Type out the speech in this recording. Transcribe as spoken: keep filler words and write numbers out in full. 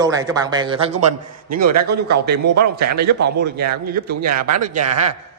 Này cho bạn bè người thân của mình, những người đang có nhu cầu tìm mua bất động sản để giúp họ mua được nhà cũng như giúp chủ nhà bán được nhà ha.